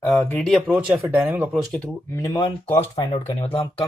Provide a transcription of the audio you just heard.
Greedy approach या फिर dynamic approach के through minimum cost find out करनी, मतलब हम कम।